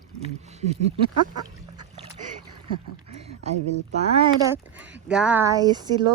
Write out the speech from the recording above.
I will find it. Guys, see, look.